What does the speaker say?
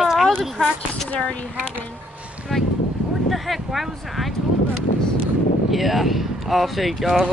All the practices already happened. I'm like, what the heck? Why wasn't I told about this? Yeah, I'll.